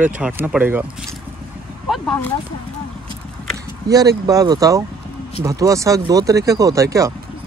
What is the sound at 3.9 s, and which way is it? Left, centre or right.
Speech, centre.